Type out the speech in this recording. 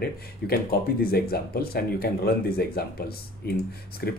You can copy these examples and you can run these examples in script.